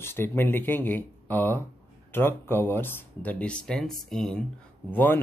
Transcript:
Statement लिखेंगे, a truck covers the distance in 1।